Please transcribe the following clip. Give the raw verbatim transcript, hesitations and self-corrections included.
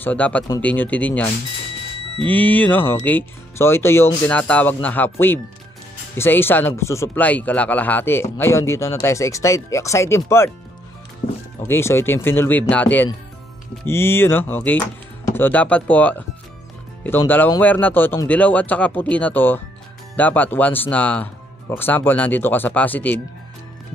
So dapat continuity din yan. You know, okay. So ito yung tinatawag na half wave. Isa-isa nagsusupply, kalakalahati. Ngayon dito na tayo sa exciting part. Okay, so ito yung final wave natin. You know, okay. So dapat po itong dalawang wire na to, itong dilaw at saka puti na to, dapat once na, for example, nandito ka sa positive,